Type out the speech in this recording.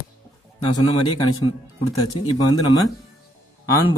நான் சொன்ன மாதிரியே கனெக்ஷன் கொடுத்தாச்சு. இப்போ வந்து நம்ம ஆன்.